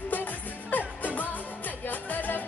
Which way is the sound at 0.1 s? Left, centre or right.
Left.